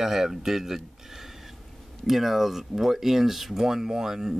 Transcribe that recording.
I have did the, you know, what ends 1-1.